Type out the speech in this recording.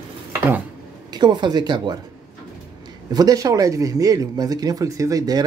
Então, o que que eu vou fazer aqui agora? Eu vou deixar o LED vermelho, mas aqui nem eu falei com vocês, a ideia era